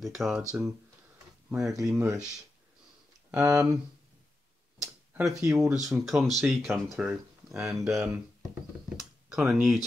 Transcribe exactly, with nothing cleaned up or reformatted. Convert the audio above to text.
The cards and my ugly mush. Um, had a few orders from COMC come through, and um, kind of new.